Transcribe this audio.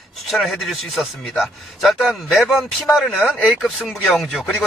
추천을 해드릴 수 있었습니다. 자, 일단 매번 피마르는 A급 승부경주, 그리고